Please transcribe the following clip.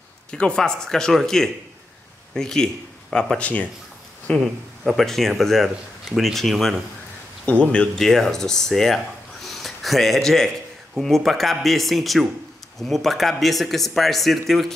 O que que eu faço com esse cachorro aqui? Vem aqui. Ó a patinha. Ó a patinha, rapaziada. Que bonitinho, mano. Oh, meu Deus do céu. É, Jack. Rumou pra cabeça, hein, tio? Rumou pra cabeça que esse parceiro teu aqui.